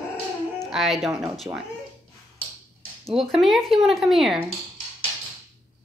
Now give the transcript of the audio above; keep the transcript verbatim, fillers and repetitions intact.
I don't know what you want. Well, come here if you wanna come here.